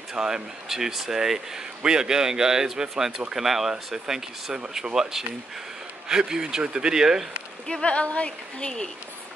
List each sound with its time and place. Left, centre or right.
0.1 s speech: centre
6.0 s speech: centre
7.8 s speech: left